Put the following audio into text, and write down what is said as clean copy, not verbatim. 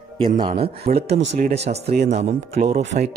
എന്നാണ്. വെളുത്ത മുസലിയുടെ ശാസ്ത്രീയ നാമം ക്ലോറോഫൈറ്റ്.